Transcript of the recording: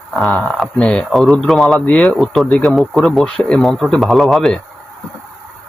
আপনি রুদ্রমালা দিয়ে উত্তর দিকে মুখ করে বসে এই মন্ত্রটি ভালোভাবে।